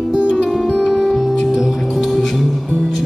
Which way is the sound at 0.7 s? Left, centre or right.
Centre.